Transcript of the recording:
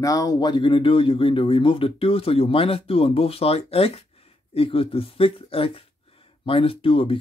Now what you're going to do, you're going to remove the 2, so you minus 2 on both sides. X equals to 6x minus 2 will